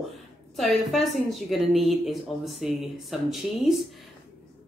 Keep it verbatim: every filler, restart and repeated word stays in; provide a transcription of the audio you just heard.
So the first things you're gonna need is obviously some cheese.